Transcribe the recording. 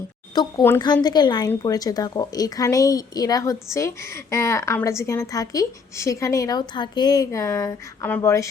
তো কোনখান থেকে লাইন পড়েছে দেখো, এখানেই এরা হচ্ছে, আমরা যেখানে থাকি সেখানে এরাও থাকে, আমার বরের।